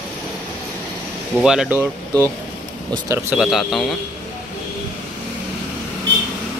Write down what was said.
वो वाला डोर तो उस तरफ से बताता हूँ मैं।